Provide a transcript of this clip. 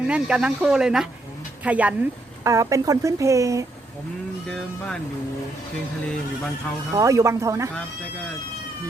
แน่นกันทั้งคู่เลยนะ ผม ขยันเป็นคนพื้นเพ ผมเดิมบ้านอยู่เชิงทะเลอยู่บางเทาครับ อ๋ออยู่บางเทานะ ครับแล้วก็ที่